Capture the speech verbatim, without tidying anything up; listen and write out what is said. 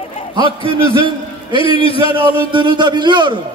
Hakkınızın elinizden alındığını da biliyorum.